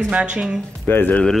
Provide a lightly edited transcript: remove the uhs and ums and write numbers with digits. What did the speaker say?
Matching. Guys, they're literally